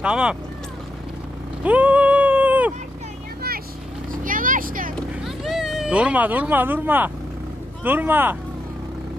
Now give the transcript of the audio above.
Tamam. Huu! Yavaş. Yavaş dön. Durma, durma, durma. Durma.